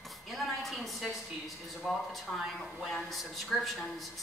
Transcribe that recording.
In the 1960s is about the time when subscriptions